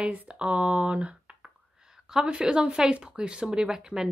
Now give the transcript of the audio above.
On, I can't remember if it was on Facebook or if somebody recommended.